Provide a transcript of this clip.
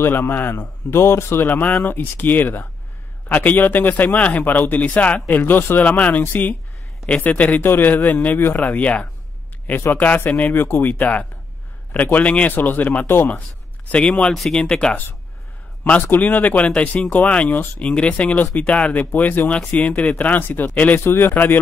De la mano, dorso de la mano izquierda. Aquí yo le tengo esta imagen para utilizar el dorso de la mano en sí. Este territorio es del nervio radial. Esto acá es el nervio cubital. Recuerden eso, los dermatomas. Seguimos al siguiente caso. Masculino de 45 años, ingresa en el hospital después de un accidente de tránsito. El estudio